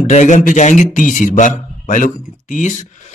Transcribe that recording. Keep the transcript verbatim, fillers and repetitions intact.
Dragon पे जाएंगे तीस इस बार भाई लोग, तीस।